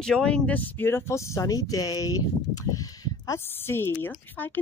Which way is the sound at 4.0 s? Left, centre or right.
Left.